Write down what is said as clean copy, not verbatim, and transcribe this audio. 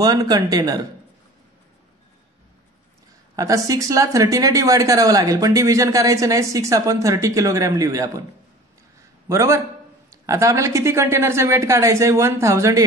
One container. आता 6ला 30ने divide करावं लागेल, पण डिव्हिजन करायचं नाही. 6 आपण 30 किलोग्रॅम लिहूया आपण, बरोबर? आता आपल्याला किती कंटेनरचं वेट काढायचं आहे? 1000.